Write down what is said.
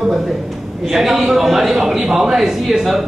बदले। यानी हमारी अपनी भावना ऐसी है सर।